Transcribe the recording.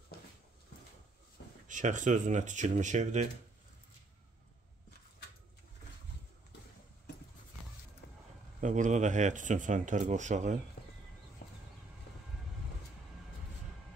Şəxsi özünə tikilmiş evdir. Və burada da həyət üçün sanitar qovşağı.